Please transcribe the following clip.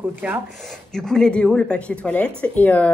Coca. Du coup, les déos, le papier toilette. Et